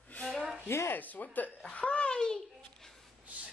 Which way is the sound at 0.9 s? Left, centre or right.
Left.